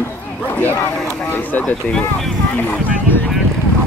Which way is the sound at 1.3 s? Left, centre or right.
Left.